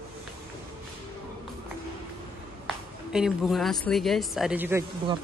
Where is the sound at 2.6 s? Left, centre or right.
Centre.